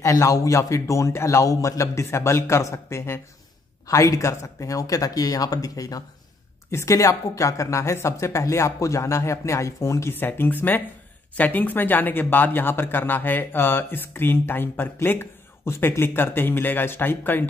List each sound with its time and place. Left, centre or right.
0.0 s speech: left
3.8 s speech: left
6.7 s speech: left
10.1 s speech: left